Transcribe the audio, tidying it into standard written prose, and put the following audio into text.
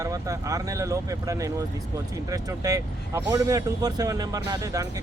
తర్వాత 6 నెలల లోపు ఎప్పుడైనా ఎన్ఓసి తీసుకోవచ్చు. ఇంట్రెస్ట్ ఉంటే ఆ బోర్డు మీద 247 నెంబర్ నాదే, దానికి.